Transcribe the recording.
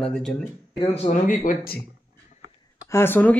আপনাদের জন্য। এবং সোনু কি করছে? হ্যাঁ, সোনু।